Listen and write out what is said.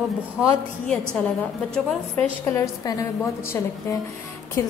बहुत ही अच्छा लगा। बच्चों को ना फ्रेश कलर्स पहने हुए बहुत अच्छे लगते हैं, खिल।